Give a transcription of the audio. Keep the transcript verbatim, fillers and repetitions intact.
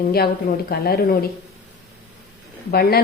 ಹೆಂಗೆ ಆಗುತ್ತು ನೋಡಿ, ಕಲರು ನೋಡಿ, ಬಣ್ಣ.